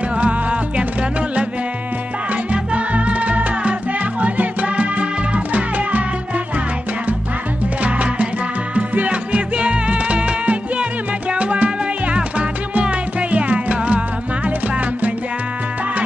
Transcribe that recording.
Kenn gënu la fee. Seex Cissé jéeri ma ca waalo yaa faati mooy sa yaayo maali Bamba Njaay.